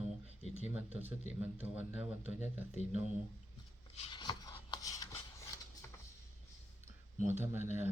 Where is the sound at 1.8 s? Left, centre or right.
Centre.